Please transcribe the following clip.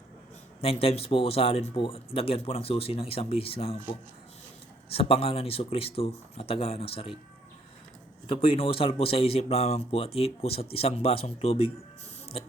9 times po usalin po at lagyan po ng susi ng isang beses lamang po. Sa pangalan ni Kristo na taga Nazaret. Ito po inuusal po sa isip lamang po at ipo sa isang basong tubig at